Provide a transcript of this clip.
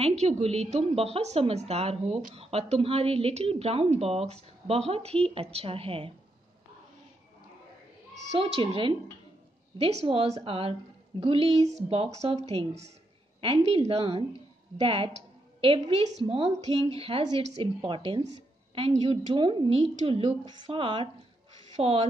Thank you Guli, तुम बहुत समझदार हो और तुम्हारी little brown box बहुत ही अच्छा है। So children, this was our Guli's box of things, and we learned that every small thing has its importance and you don't need to look far for.